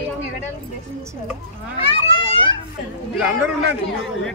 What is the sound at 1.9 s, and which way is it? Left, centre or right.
Children playing, left.